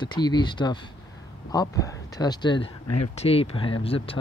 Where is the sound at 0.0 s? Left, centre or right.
Centre.